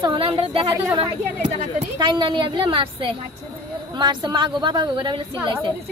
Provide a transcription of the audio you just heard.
তখন আমরা দেখাইতেছে না, টাইনা নিয়ে বিলে মারছে, মারছে, মা গো বাবা গো করে বিলে চিল্লাইছে।